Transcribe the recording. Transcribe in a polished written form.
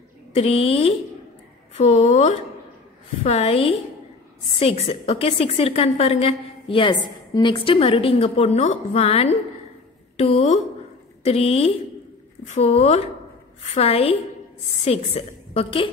3 4 5 6. Okay, 6 இருக்கான்னு பாருங்க. S. Next மறுபடியும் இங்க போடணும். 1 2 3 4 5 6. ஓகே.